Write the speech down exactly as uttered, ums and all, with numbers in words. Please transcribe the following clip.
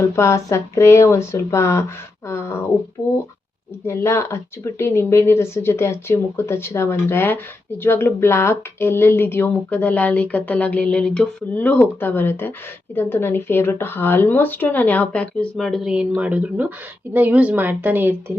ಸ್ವಲ್ಪ ಸಕ್ಕರೆ, ಒಂದು ಸ್ವಲ್ಪ ಉಪ್ಪು ಇದನ್ನೆಲ್ಲ ಹಚ್ಬಿಟ್ಟು ನಿಂಬೆಹಣ್ಣಿನ ರಸದ ಜೊತೆ ಹಚ್ಚಿ ಮುಖಕ್ಕೆ ಹಚ್ತಾ ಬಂದರೆ ನಿಜವಾಗ್ಲೂ ಬ್ಲ್ಯಾಕ್ ಎಲ್ಲೆಲ್ಲಿದೆಯೋ ಮುಖದಲ್ಲಾಗಲಿ ಕತ್ತಲಾಗಲಿ ಎಲ್ಲೆಲ್ಲಿದೆಯೋ ಫುಲ್ಲು ಹೋಗ್ತಾ ಬರುತ್ತೆ. ಇದಂತೂ ನನಗೆ ಫೇವ್ರೆಟ್. ಆಲ್ಮೋಸ್ಟು ನಾನು ಯಾವ ಪ್ಯಾಕ್ ಯೂಸ್ ಮಾಡಿದ್ರು ಏನು ಮಾಡಿದ್ರು ಇದನ್ನ ಯೂಸ್ ಮಾಡ್ತಾನೆ ಇರ್ತೀನಿ.